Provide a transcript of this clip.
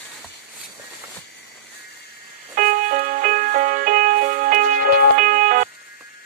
(no speech)